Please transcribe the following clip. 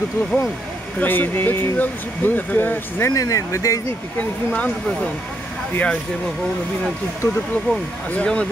De plafond. Kleding, Bent u wel eens binnen boeken. geweest? Nee, nee, nee, bij deze niet. Ik ken ik niet mijn andere persoon. Die huis helemaal gewoon naar binnen tot de plafond. Als je naar